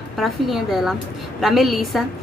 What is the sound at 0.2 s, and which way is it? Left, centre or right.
Speech, centre.